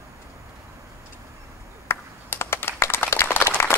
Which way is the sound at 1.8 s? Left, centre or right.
Left.